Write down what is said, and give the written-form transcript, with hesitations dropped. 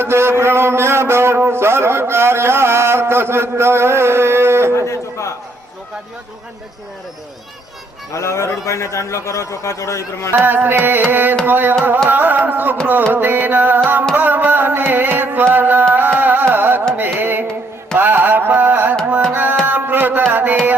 તે પ્રણમ્યાદૌ સર્વ કાર્યાર્થ સિદ્ધયે. હાલો, હવે રૂડભાઈને ચાંદલો કરો, ચોખા ચોડો એ પ્રમાણે. શ્રી સ્વયં સુકૃતિનાં ભવનેશ્વરલક્ષ્મી પાપાત્મનાં કૃતાદિ.